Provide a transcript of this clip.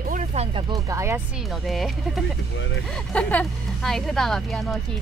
オルさんかどうか怪しいので、はい、普段はピアノを弾い